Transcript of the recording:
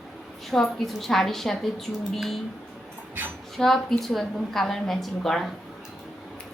সব কিছু শাড়ির সাথে চুড়ি, সব কিছু একদম কালার ম্যাচিং করা।